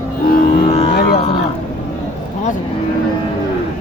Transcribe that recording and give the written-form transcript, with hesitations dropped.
নাভি আছে না। আছে।